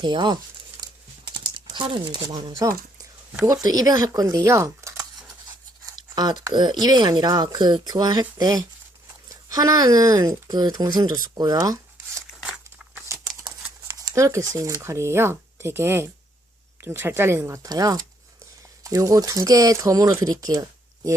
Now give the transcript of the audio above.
같아요. 칼은 이제 많아서 이것도 입양할 건데요. 입양이 아니라 그 교환할 때 하나는 그 동생 줬었고요. 이렇게 쓰이는 칼이에요. 되게 좀 잘 잘리는 것 같아요. 요거 두 개 덤으로 드릴게요.